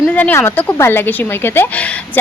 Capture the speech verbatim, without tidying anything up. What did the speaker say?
জানি আমার তো খুব ভালো লাগে সিমই খেতে।